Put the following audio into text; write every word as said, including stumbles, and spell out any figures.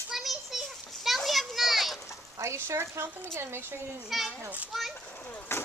Let me see. Now we have nine. Are you sure? Count them again. Make sure you didn't Okay, miscount. one.